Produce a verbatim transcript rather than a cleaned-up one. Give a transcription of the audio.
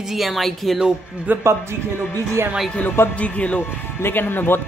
G M I Khelo, PUBG Khelo, B G M I Khelo, PUBG खेलो। लेकिन हमने बहुत।